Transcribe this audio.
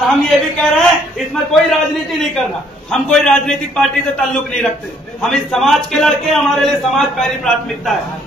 हम ये भी कह रहे हैं, इसमें कोई राजनीति नहीं करना, हम कोई राजनीतिक पार्टी से ताल्लुक नहीं रखते, हम इस समाज के लड़के हैं, हमारे लिए समाज पहली प्राथमिकता है।